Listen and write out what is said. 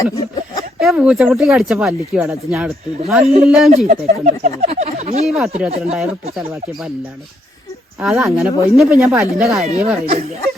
പൂച്ചക്കുട്ടി കടിച്ച പല്ലിക്ക് വേണം ഞാൻ എടുത്തു. നല്ല ചീത്തയൊക്കെ പോകും. ഈ 10-22,000 റുപ്യ ചെലവാക്കിയ പല്ലാണ്. അതങ്ങനെ പോയി. ഇനിയിപ്പോ ഞാൻ പല്ലിന്റെ കാര്യമേ പറയുന്നില്ല.